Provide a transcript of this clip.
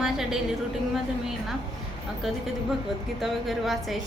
माझ्या डेली रुटीनमध्ये मी ना कधी कधी भगवद्गीता वगैरे वाचायची.